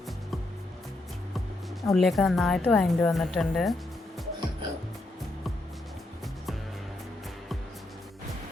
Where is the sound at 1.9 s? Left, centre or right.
Centre.